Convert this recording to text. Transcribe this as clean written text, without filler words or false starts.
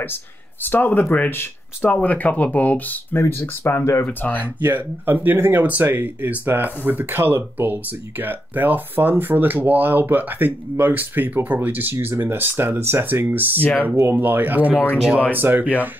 Start with a bridge, start with a couple of bulbs, maybe just expand it over time. Yeah, the only thing I would say is that with the colour bulbs that you get, they are fun for a little while, but I think most people probably just use them in their standard settings. You know, warm light, warm orangey light. So